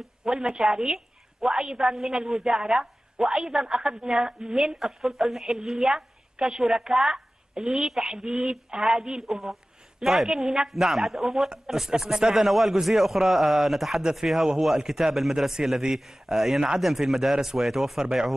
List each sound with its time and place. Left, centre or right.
0.2 s a woman's voice: centre
4.7 s a woman's voice: centre
9.2 s a man's voice: centre
10.7 s a man's voice: centre
18.0 s a woman's voice: centre